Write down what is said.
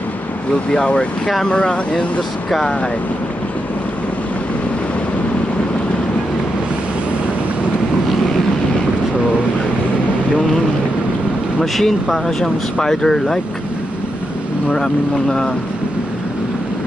Will be our camera in the sky. So, yung machine para siyang spider-like. Maraming mga